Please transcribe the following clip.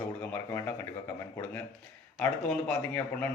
கொடுக்க மறக்க வேண்டாம். கண்டிப்பாக கமெண்ட் கொடுங்க. அடுத்து வந்து பார்த்தீங்க அப்படின்னா.